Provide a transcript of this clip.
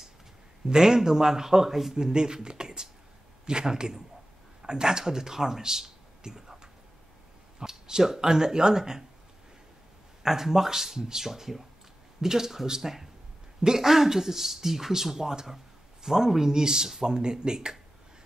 Then no matter how high you live the get, you cannot get more. And that's how the tolerance develop. So on the other hand, anti-marketing strategy, they just close down. They actually just decrease water from release from the lake.